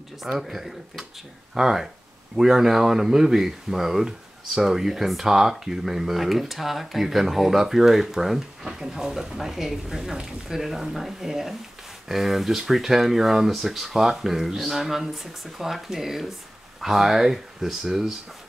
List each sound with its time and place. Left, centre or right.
0.3 s speech: centre